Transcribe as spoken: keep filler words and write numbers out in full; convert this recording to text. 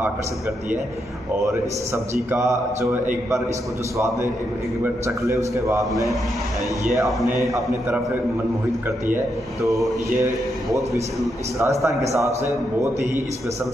आकर्षित करती है। और इस सब्जी का जो एक बार इसको जो स्वाद एक, एक बार चख ले उसके बाद में ये अपने अपने तरफ मनमोहित करती है। तो ये बहुत इस राजस्थान के हिसाब से बहुत ही स्पेशल।